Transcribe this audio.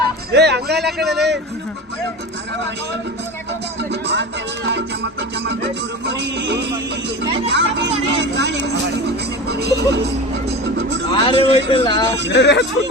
ಏ ಹಂಗಲ್ಲ ಕಣಲೆ. ಆರೆ ಹೋಯ್ತಲ್ಲ.